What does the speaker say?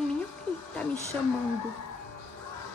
Minhoquinha tá me chamando.